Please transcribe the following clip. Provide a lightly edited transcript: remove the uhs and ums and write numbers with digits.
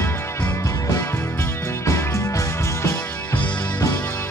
(no speech)